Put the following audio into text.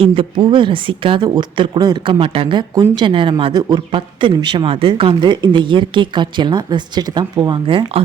இந்த பூவை ரசிக்காத ஒருத்தர் கூட இருக்க மாட்டாங்க. கொஞ்ச நேரமாவது ஒரு 10 நிமிஷமாவது உட்காந்து இந்த இயற்கை காட்சியெல்லாம் ரசிச்சுட்டு தான் போவாங்க.